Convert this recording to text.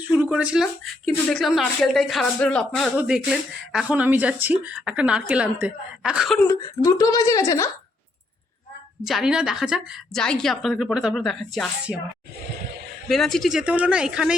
শুরু করেছিলাম, কিন্তু দেখলাম নারকেলটাই খারাপ বেরোলো, আপনারা তো দেখলেন। এখন আমি যাচ্ছি একটা নারকেল আনতে। এখন 2টো বাজে গেছে না, জানি না, দেখা যাক, যাই গিয়ে আপনাদেরকে পরে তারপরে দেখাচ্ছি। আসছি আবার। বেনাচিতি যেতে হলো না, এখানেই।